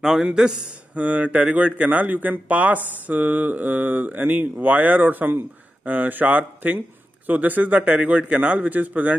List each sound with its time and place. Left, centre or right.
0.0 s a man's voice: centre
0.7 s a man's voice: right